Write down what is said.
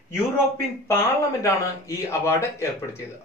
European parliament ആണ് ഈ award ഏർപ്പെടുത്തിയത്.